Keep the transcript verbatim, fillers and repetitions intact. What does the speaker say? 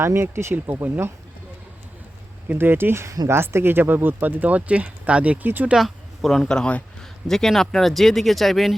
আমি একটি শিল্পপণ্য, কিন্তু এটি গাছ থেকে যেভাবে উৎপাদিত হচ্ছে তা দিয়ে কিছুটা পূরণ করা হয়। যেখানে আপনারা যেদিকে চাইবেন।